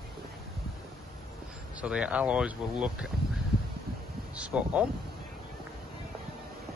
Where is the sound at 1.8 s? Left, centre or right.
Centre.